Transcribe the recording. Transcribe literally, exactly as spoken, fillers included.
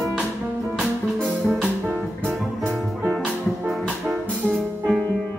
(no speech)